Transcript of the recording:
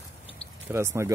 Красноголовый.